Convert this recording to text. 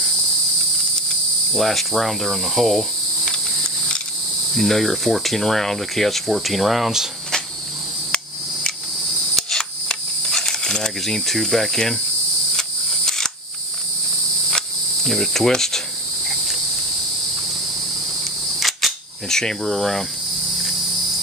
Last round there in the hole. You know you're at 14 rounds. Okay, that's 14 rounds. The magazine tube back in. Give it a twist and chamber around.